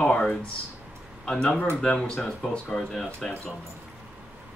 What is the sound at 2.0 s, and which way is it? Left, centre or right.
Speech, centre.